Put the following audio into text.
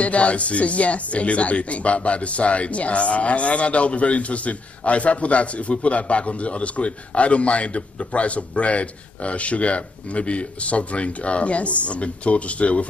Prices a little bit by the side. And that will be very interesting. If we put that back on the screen, I don't mind the price of bread, sugar, maybe soft drink. I've been told to stay away from.